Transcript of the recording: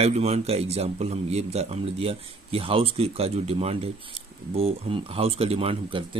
Demand का example हम ये हमने दिया कि हाउस का जो डिमांड है वो हम हाउस का डिमांड हम करते।